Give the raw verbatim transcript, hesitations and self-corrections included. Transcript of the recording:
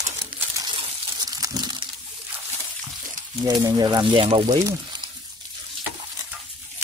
Dây này giờ làm vàng bầu bí.